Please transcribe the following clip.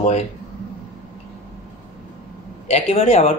একেবারে আবার।